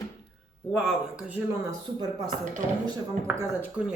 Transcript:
Wow, jaka zielona super pasta. To muszę Wam pokazać koniecznie.